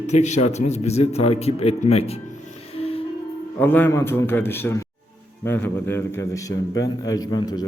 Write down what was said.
Tek şartımız bizi takip etmek. Allah'a emanet olun kardeşlerim. Merhaba değerli kardeşlerim. Ben Ercüment Hoca.